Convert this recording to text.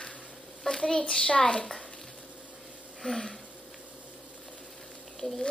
Смотрите, шарик.